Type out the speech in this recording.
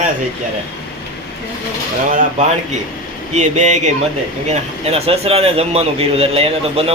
છે અત્યારે. અને અમારા ભાણકી એ બે ગઈ મદદ, કેમ કે એના સસરાને જમવાનું કર્યું છે એટલે એને તો બનાવ.